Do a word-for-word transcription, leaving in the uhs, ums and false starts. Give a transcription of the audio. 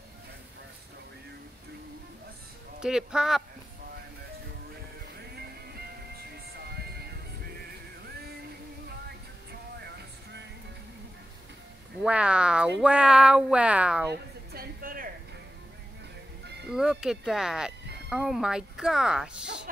Did it pop? Wow, wow, wow. That was a ten footer. Look at that. Oh my gosh.